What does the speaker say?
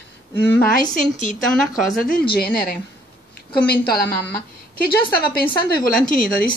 Mai sentita una cosa del genere, commentò la mamma, che già stava pensando ai volantini da